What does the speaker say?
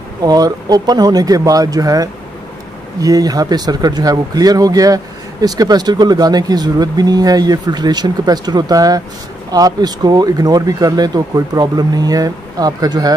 और ओपन होने के बाद जो है ये यहाँ पे सर्किट जो है वो क्लियर हो गया है। इस कैपेसिटर को लगाने की ज़रूरत भी नहीं है, ये फिल्ट्रेशन कैपेसिटर होता है, आप इसको इग्नोर भी कर लें तो कोई प्रॉब्लम नहीं है, आपका जो है।